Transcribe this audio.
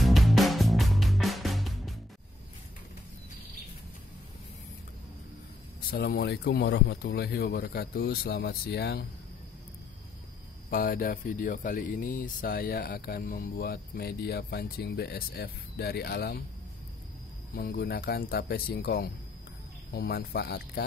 Assalamualaikum warahmatullahi wabarakatuh. Selamat siang. Pada video kali ini saya akan membuat media pancing BSF dari alam menggunakan tape singkong, memanfaatkan